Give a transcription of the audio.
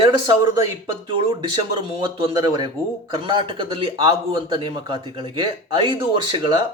2027 December 31ರವರೆಗೂ ಕರ್ನಾಟಕದಲ್ಲಿ ಆಗುವಂಥ ನೇಮಕಾತಿಗಳಿಗೆ 5 ವರ್ಷಗಳ.